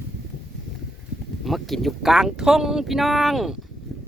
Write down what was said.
มากินอยู่กลางท่งพี่น้อง